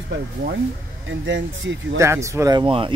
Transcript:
By one, and then see if you like it. That's what I want.